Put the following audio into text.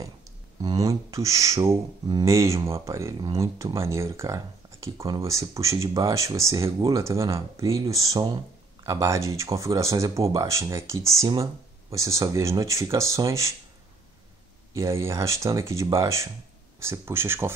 Muito show mesmo o aparelho, muito maneiro, cara. Aqui quando você puxa de baixo, você regula, tá vendo? Brilho, som, a barra de configurações é por baixo, né? Aqui de cima você só vê as notificações e aí arrastando aqui de baixo você puxa as configurações.